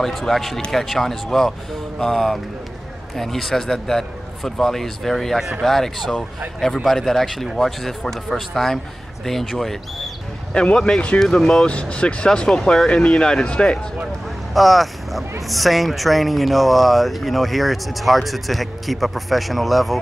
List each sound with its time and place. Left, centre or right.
0.0 s speech: centre
10.5 s speech: centre
14.5 s speech: centre